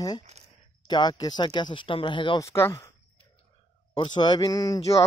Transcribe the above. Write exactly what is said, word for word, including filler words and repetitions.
हैं क्या कैसा क्या सिस्टम रहेगा उसका। और सोयाबीन जो आप।